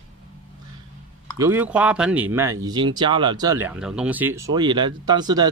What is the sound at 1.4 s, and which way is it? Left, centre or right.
Speech, centre.